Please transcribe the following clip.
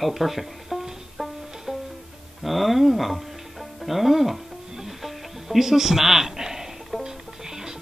Oh, perfect. Oh. Oh. You're so smart.